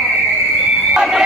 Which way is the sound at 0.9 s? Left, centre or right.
Centre.